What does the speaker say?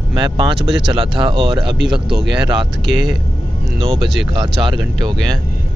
मैं 5 बजे चला था और अभी वक्त हो गया है रात के 9 बजे का, 4 घंटे हो गए हैं।